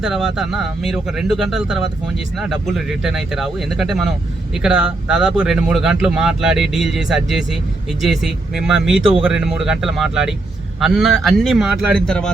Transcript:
తర్వాత అన్న మీరు ఒక 2 గంటల తర్వాత ఫోన్ చేసినా డబ్బులు రిటర్న్ అయితే రావు. ఎందుకంటే మనం ఇక్కడ దాదాపు 2-3 గంటలు మాట్లాడి డీల్ చేసి అది చేసి ఇది చేసి మీతో ఒక 2-3 గంటలు మాట్లాడి అన్నీ మాట్లాడిన తర్వాత.